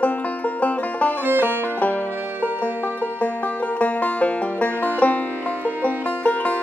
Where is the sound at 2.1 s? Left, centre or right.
Right.